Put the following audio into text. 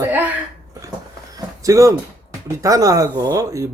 지금 우리 다나하고 이.